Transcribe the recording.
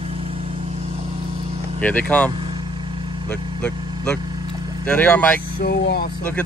Here they come. Look, look, look. There they are, Mike. So awesome. Look at